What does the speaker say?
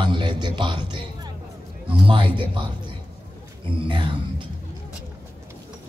Departe, mai departe, în neant.